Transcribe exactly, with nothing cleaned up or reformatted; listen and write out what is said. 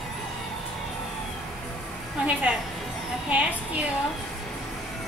Oh, he said, I passed you.